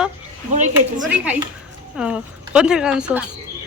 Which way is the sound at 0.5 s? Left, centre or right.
Right.